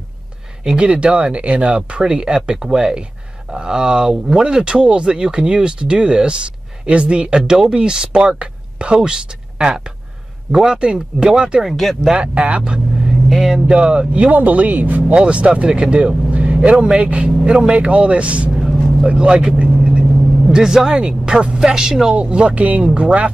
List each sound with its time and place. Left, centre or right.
0.7 s speech: right
11.6 s speech: centre
12.2 s speech: right
13.3 s speech: centre
13.7 s speech: centre; by 15.1 s right
15.1 s speech: right
19.6 s vehicle: right
20.4 s speech: centre